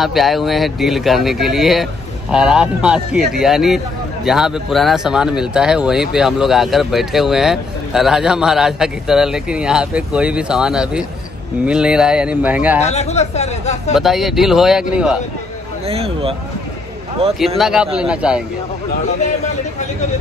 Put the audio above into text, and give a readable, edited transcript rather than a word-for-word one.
यहाँ पे आए हुए हैं डील करने के लिए हराज मार्केट, यानी जहाँ पे पुराना सामान मिलता है वहीं पे हम लोग आकर बैठे हुए हैं राजा महाराजा की तरह। लेकिन यहाँ पे कोई भी सामान अभी मिल नहीं रहा है, यानी महंगा है। बताइए डील हुआ या कि नहीं हुआ? नहीं हुआ। कितना का आप लेना चाहेंगे?